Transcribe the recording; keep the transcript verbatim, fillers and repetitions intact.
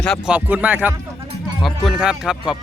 ครับขอบคุณมากครับ ขอบคุณครับครับขอบ